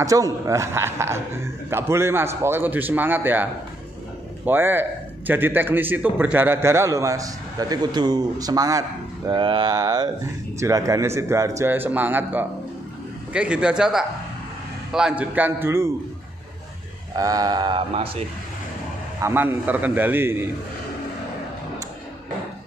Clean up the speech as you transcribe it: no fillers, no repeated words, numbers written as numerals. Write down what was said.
Acung. Gak boleh, Mas, pokoknya kudu semangat ya. Pokoknya jadi teknisi itu berdarah-darah loh, Mas. Jadi kudu semangat. Nah, juragane Sidoarjo ya semangat kok. Oke, gitu aja, tak lanjutkan dulu. Masih aman terkendali ini.